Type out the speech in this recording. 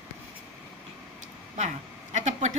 पहा, आता पठण.